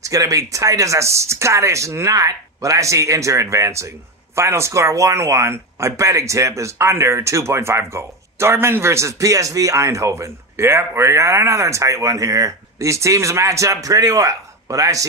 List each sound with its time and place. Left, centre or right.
0.0 s speech: right